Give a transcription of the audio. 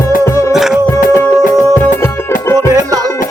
ওরে লাল।